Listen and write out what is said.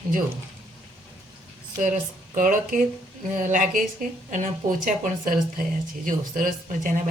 જો સરસ કડકે લાગે છે અને પોચા પણ સરસ થયા છે. જો સરસ મજાના.